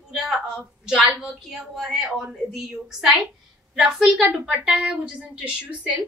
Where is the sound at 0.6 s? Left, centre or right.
Centre.